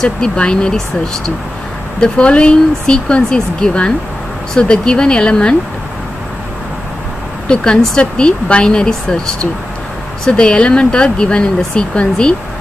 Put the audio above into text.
The binary search tree. The following sequence is given. So the given element to construct the binary search tree. So the element are given in the sequence.